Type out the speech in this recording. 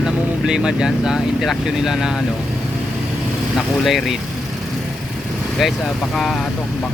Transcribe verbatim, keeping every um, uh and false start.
Namumblema dyan sa interaction nila na ano, na kulay red. Guys, ah, baka ato baka.